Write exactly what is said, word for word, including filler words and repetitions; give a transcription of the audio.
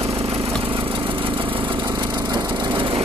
(no speech)